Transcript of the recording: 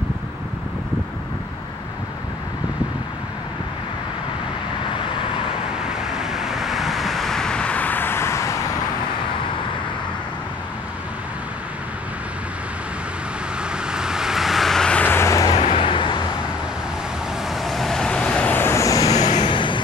(no speech)